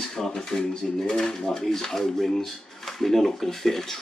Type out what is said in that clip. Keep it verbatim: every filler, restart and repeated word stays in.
Type of things in there, like these O-rings. I mean, they're not gonna fit a